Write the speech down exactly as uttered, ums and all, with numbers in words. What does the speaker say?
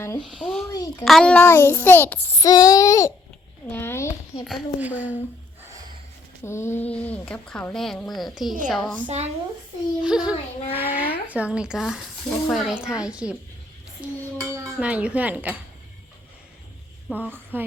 โอ้ย อร่อยเสร็จซื้อ ไหนให้ป้าลุงเบิงนี่กับข้าวแรงมื้อที่สอง ฉันซีมหน่อยนะ ช่วงนี้ก็บ่ค่อยได้ถ่ายคลิป ซีมหน่อย มาอยู่เพื่อนกะบ่ค่อย